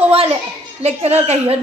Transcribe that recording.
Ua leh lecturer ka hi hon.